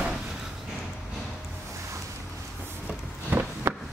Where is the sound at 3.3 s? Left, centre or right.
Right.